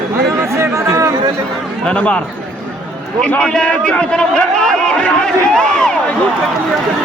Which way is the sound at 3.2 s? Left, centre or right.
Centre.